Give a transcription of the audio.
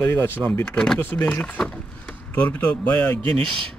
Açılan bir torpidosu mevcut. Torpido bayağı geniş.